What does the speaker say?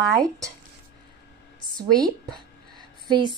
Sweep.